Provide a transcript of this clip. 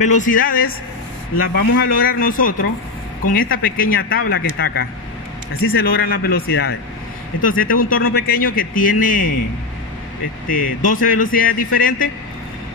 Velocidades las vamos a lograr nosotros con esta pequeña tabla que está acá. Así se logran las velocidades. Entonces este es un torno pequeño que tiene 12 velocidades diferentes.